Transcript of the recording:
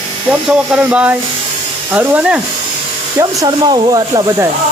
કેમ છો કરણભાઈ? હરવું ને? કેમ શરમાવ હો આટલા બધા?